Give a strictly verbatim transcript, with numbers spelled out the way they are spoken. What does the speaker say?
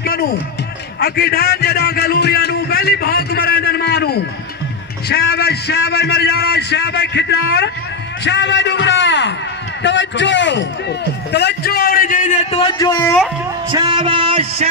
नू अखी ढान जदा गलूरियां नू वैली भौक मरेंदन मां नू। शाबाश शाबाश मरजाना, शाबाश खितरान, शाबाश डुमरा। तवज्जो तवज्जो होनी चाहिए, तवज्जो। शाबाश।